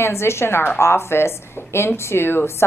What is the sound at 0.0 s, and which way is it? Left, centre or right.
A woman's voice, left.